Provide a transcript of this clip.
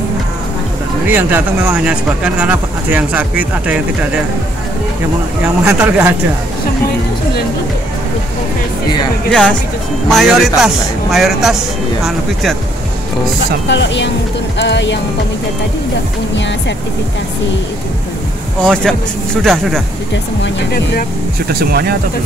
Dan ini yang datang memang hanya sebagian karena ada yang sakit, ada yang tidak ada, yang mengantar nggak ada. Semua itu 90 profesi. Iya. Ya, mayoritas anu pijat. Oh. Kalau yang pemijat tadi udah punya sertifikasi itu belum? Oh, sudah. Sudah semuanya. Sudah semuanya atau belum?